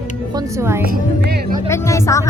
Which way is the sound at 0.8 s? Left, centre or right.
Right.